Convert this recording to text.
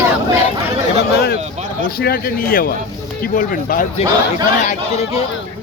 এবং দাদা, বসিরহাটে নিয়ে যাওয়া কি বলবেন, বা যে এখানে আটকে রেখে?